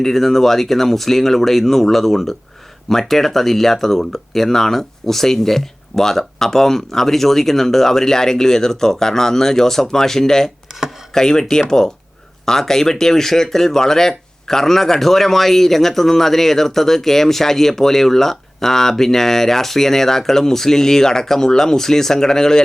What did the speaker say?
വേണ്ടിയിരുന്നെന്ന് വാദിക്കുന്ന മുസ്ലിങ്ങൾ ഇവിടെ ഇന്നും ഉള്ളതുകൊണ്ട്, മറ്റിടത്ത് അതില്ലാത്തതുകൊണ്ട് എന്നാണ് ഹുസൈന്റെ വാദം. അപ്പം അവർ ചോദിക്കുന്നുണ്ട്, അവരിൽ ആരെങ്കിലും എതിർത്തോ? കാരണം അന്ന് ജോസഫ് മാഷിന്റെ കൈവെട്ടിയപ്പോൾ ആ കൈവെട്ടിയ വിഷയത്തിൽ വളരെ കർണകഠോരമായി രംഗത്ത് നിന്ന് അതിനെ എതിർത്തത് KM ഷാജിയെ പോലെയുള്ള പിന്നെ രാഷ്ട്രീയ നേതാക്കളും മുസ്ലിം ലീഗ് അടക്കമുള്ള മുസ്ലിം സംഘടനകളും.